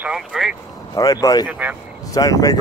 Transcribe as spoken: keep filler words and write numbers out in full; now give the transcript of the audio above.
Sounds great. All right, buddy. Good, man. It's time to make.